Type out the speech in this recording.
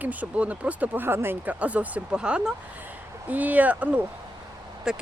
Що було не просто поганенько, а зовсім погано. І, ну,